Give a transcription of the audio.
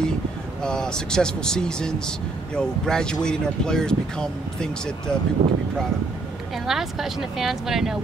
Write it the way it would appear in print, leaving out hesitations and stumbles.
Successful seasons, you know, graduating our players become things that people can be proud of. And last question, the fans want to know,